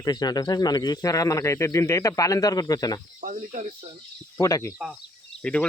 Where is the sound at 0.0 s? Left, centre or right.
Left.